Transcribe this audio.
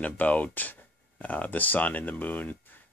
About the sun and the moon.